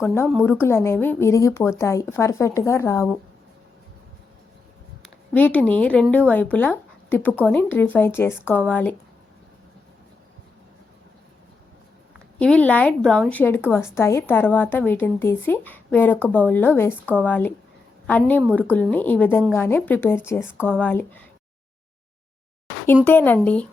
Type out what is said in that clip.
మురుకులు అనేవి విరిగిపోతాయి, పర్ఫెక్ట్గా రావు. వీటిని రెండు వైపులా తిప్పుకొని డీప్ ఫ్రై చేసుకోవాలి. ఇవి లైట్ బ్రౌన్ షేడ్కి వస్తాయి. తర్వాత వీటిని తీసి వేరొక బౌల్లో వేసుకోవాలి. అన్ని మురుకులని ఈ విధంగానే ప్రిపేర్ చేసుకోవాలి. ఇంతేనండి.